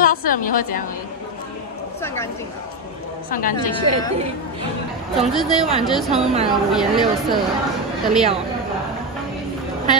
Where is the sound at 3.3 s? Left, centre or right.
Left.